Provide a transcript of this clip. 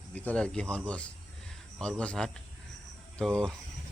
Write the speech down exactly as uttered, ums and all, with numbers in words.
ভিতরে আর কি, হরগজ হরগজ হাট। তো।